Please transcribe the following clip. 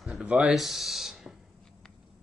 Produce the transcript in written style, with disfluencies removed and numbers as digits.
That device.